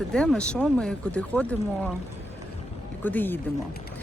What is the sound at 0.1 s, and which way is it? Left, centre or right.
Speech, centre.